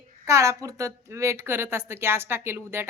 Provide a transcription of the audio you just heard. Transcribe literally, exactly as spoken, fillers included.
काळापुरतं weight करत असतं की आज टाकेल, उद्या.